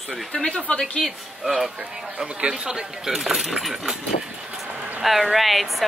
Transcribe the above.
Sorry. Tomato for the kids. Oh, okay. I'm a kid. Only for the kids. All right, so.